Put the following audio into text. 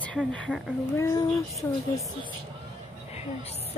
Turn her around. So this is her.